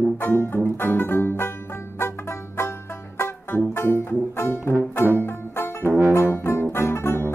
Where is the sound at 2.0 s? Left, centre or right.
Left.